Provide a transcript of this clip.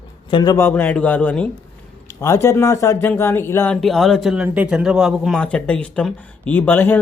చంద్రబాబు నాయుడు గారు అని. ఆచరణ సాధ్యం కాని ఇలాంటి ఆలోచనలంటే చంద్రబాబుకు మా చెడ్డ ఇష్టం. ఈ బలహీన.